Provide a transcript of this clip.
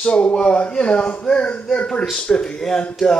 So, you know, they're pretty spiffy. And